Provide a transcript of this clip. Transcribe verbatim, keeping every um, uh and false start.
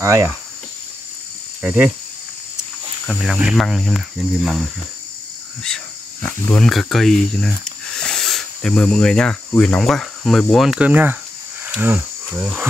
Ai à? Cái thế. Cần phải làm cái măng xem nào. Trên cái măng. Làm luôn cả cây chứ nè. Để mời mọi người nha. Ui nóng quá. Mời bố ăn cơm nha. Ừ.